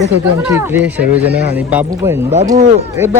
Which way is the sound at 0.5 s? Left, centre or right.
Centre.